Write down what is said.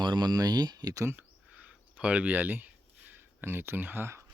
मोहरमधनंही इथून फळ बी आली आणि इथून हा.